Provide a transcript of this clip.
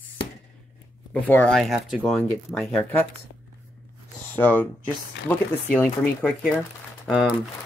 Before I have to go and get my hair cut. So just look at the ceiling for me quick here.